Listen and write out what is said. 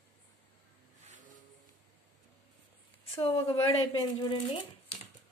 So ఒక bird అయిపోయింది చూడండి.